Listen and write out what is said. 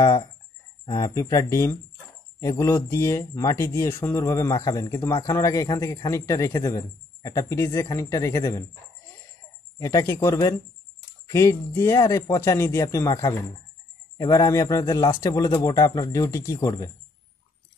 পিঁপড়ার ডিম, এগুলো দিয়ে মাটি দিয়ে সুন্দরভাবে মাখাবেন। কিন্তু মাখানোর আগে এখান থেকে খানিকটা রেখে দেবেন, একটা পিরিজে খানিকটা রেখে দেবেন। এটা কি করবেন, ফিড দিয়ে আর এই পচানি দিয়ে আপনি মাখাবেন। এবার আমি আপনাদের লাস্টে বলে দেবো ওটা আপনার ডিউটি কি করবে।